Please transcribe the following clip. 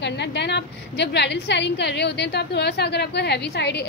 करना। Then आप जब ब्राइडल स्टाइलिंग कर रहे होते हैं तो आप थोड़ा सा अगर आपको हैवी साइड।